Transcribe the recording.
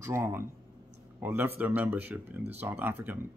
Withdrawn or left their membership in the South African